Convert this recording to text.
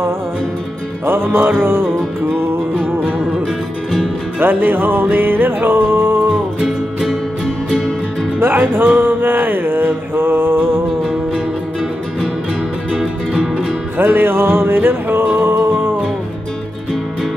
Of Morocco. خليهم ينبحوا، ما عندهم ما يربحوا. خليهم ينبحوا.